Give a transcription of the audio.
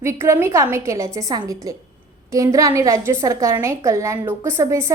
विक्रमी कामे केल्याचे सांगितले. केंद्र आणि राज्य सरकारने कल्याण लोकसभेसाठी.